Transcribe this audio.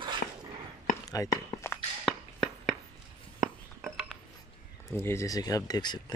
I think ये जैसे कि आप देख सकते हैं।